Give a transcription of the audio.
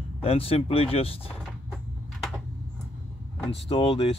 Then simply just install this.